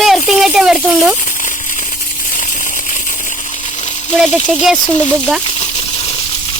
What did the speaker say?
Earthing అయితే పెడుతుండు. ఇప్పుడైతే check చేస్తుండు బుగ్గ.